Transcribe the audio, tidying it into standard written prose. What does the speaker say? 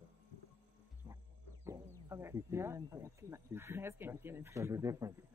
Okay. Yeah. Es que entienden. So the difference.